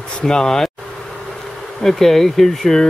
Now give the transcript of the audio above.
It's not. Okay, here's your